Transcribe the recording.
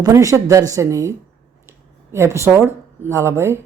ఉపనిషత్ దర్శిని episode 40.